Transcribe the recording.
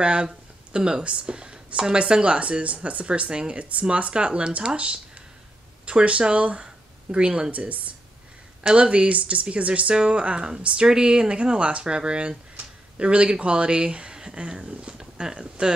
Grab the most. So my sunglasses, that's the first thing. It's Moscot Lemtosh tortoiseshell green lenses. I love these just because they're so sturdy and they kind of last forever, and they're really good quality, and the